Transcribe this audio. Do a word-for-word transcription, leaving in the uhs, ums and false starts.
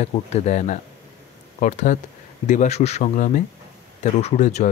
করতে দেয় না। অর্থাৎ দেবাসুর সংগ্রামে তার অসুরের জয়।